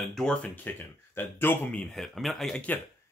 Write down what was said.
Endorphin kicking, that dopamine hit. I mean, I get it.